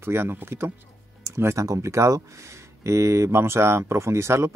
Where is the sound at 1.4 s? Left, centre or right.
Right.